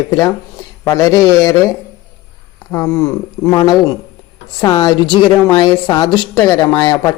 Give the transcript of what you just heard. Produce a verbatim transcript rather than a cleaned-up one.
വേപ്പില വളരെയേറെ മണവും സാ രുചികരവുമായ സ്വാദിഷ്ടകരമായ.